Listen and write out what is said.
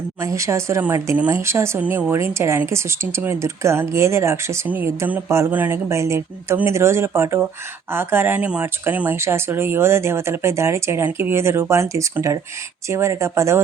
మహిషాసుర మర్దిని. మహిషాసురుని ఓడించడానికి సృష్టించబడిన దుర్గా గేదె రాక్షసుని యుద్ధంలో పాల్గొనడానికి బయలుదేరుతుంది. 9 రోజుల పాటు ఆకారాన్ని మార్చుకొని మహిషాసురుడు యోధ దేవతలపై దాడి చేయడానికి వివిధ రూపాలను తీసుకుంటాడు. చివరగా 10వ.